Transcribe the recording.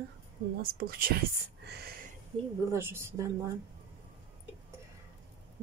У нас получается. И выложу сюда на.